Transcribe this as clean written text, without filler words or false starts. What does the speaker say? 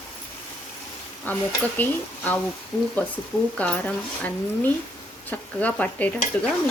ఆ ముక్కకి ఆ ఉప్పు, పసుపు, కారం అన్నీ చక్కగా పట్టేటట్టుగా.